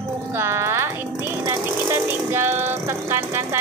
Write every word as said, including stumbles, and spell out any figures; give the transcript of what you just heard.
Buka ini nanti kita tinggal tekankan.